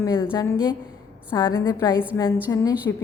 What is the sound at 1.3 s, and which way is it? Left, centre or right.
A woman's voice, centre.